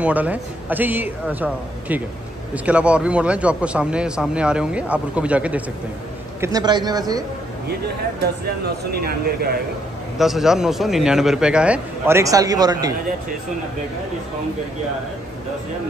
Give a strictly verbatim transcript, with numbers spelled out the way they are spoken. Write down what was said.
Model है। अच्छा ये, अच्छा ठीक है, इसके अलावा और भी मॉडल हैं जो आपको सामने सामने आ रहे होंगे, आप उसको भी जाके देख सकते हैं। कितने प्राइस में वैसे ये? ये जो है दस हज़ार नौ सौ निन्यानवे का आएगा। दस हज़ार नौ सौ निन्यानवे रुपये का है और एक साल की वारंटी। अठारह हज़ार छः सौ नब्बे का डिस्काउंट करके आ रहा है दस हज़ार।